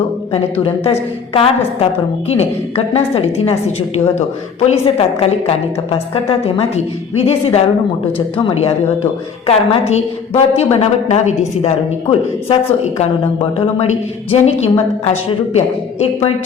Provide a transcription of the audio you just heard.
અને તુરંત જ કાર રસ્તા પર મૂકીને ઘટના સ્થળેથી નાસી છૂટ્યો હતો. પોલીસે તાત્કાલિક કારની તપાસ કરતા તેમાંથી વિદેશી દારૂનો મોટો જથ્થો મળી આવ્યો હતો. કારમાંથી ભારતીય બનાવટના વિદેશી દારૂની કુલ 791 નંગ બોટલો મળી, જેની કિંમત આશરે રૂપિયા 1.